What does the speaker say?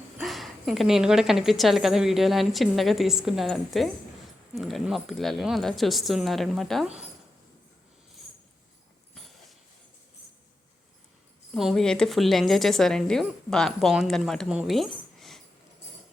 ఇంకా నేను కూడా కనిపించాలి కదా వీడియోలో అని చిన్నగా తీసుకున్నాను అంతే. ఇంకా మా పిల్లలు అలా చూస్తున్నారనమాట. మూవీ అయితే ఫుల్ ఎంజాయ్ చేశారండి, బాగుందన్నమాట మూవీ.